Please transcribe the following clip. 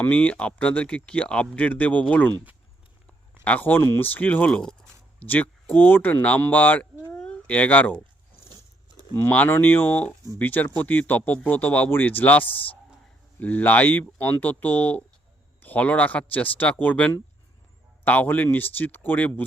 আমি আপনাদেরকে কি আপডেট দেব বলুন? এখন মুশকিল হলো যে কোর্ট নাম্বার 11 মাননীয় বিচারপতি তপব্রত বাবুর এজলাস লাইভ অন্তত ফলো রাখার চেষ্টা করবেন, তাহলে নিশ্চিত করে।